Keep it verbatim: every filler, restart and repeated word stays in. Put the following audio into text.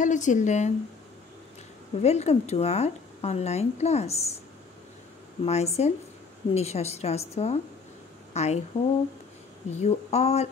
Hello children, welcome to our online class. Myself Nisha Srivastava. I hope you all